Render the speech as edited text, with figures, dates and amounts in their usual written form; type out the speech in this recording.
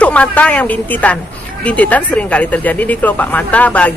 Untuk mata yang bintitan. Bintitan seringkali terjadi di kelopak mata.